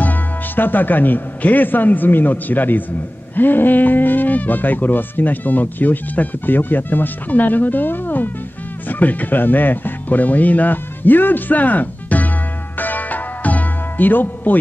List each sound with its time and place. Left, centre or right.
0.0 s a man's voice: left
12.7 s music: left